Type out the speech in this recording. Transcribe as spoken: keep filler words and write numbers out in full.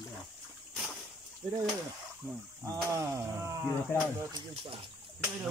Ah, kira.